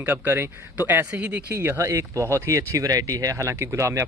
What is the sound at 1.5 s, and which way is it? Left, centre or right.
Speech, right.